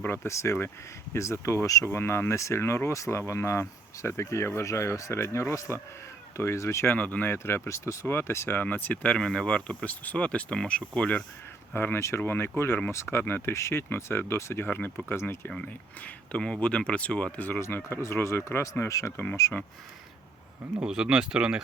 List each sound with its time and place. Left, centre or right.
0.0 s speech: left
6.8 s speech: centre
7.3 s speech: left
8.6 s speech: left
11.7 s speech: left
15.4 s speech: centre; by 19.2 s left
20.8 s speech: centre